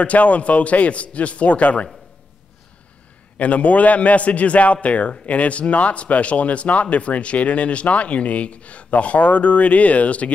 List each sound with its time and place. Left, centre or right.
0.0 s speech: left
3.3 s speech: left